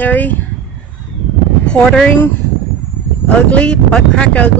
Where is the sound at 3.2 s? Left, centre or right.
Centre.